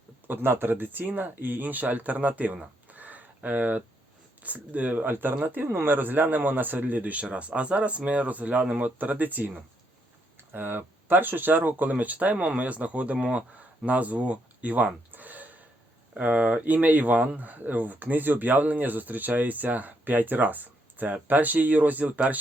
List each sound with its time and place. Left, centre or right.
0.3 s speech: right
2.8 s a sound: right
4.4 s speech: right